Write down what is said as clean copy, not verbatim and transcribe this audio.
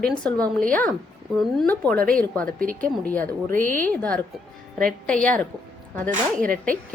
அப்படின்னு சொல்லுவாங்க இல்லையா, ஒன்று போலவே இருக்கும், அதை பிரிக்க முடியாது, ஒரே இதாக இருக்கும், ரெட்டையாக இருக்கும். அதுதான் இரட்டை.